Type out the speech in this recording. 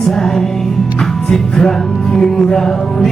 ใจ ที่ครั้งหนึ่งเรา